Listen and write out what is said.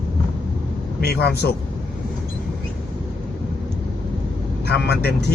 มีความสุข ทำมันเต็มที่